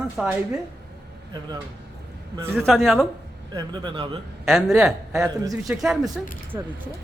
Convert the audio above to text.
Sahibi. Emre abi. Merhaba. Sizi tanıyalım. Emre ben abi. Emre. Hayatım, bizi bir çeker misin? Tabii ki.